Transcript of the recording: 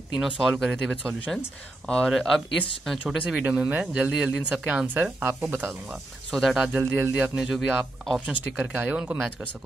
तीनों सॉल्व करे थे विद सॉल्यूशंस। और अब इस छोटे से वीडियो में मैं जल्दी जल्दी इन सबके आंसर आपको बता दूंगा, सो that आप जल्दी जल्दी अपने जो भी आप ऑप्शन टिक करके आए हो उनको मैच कर सको।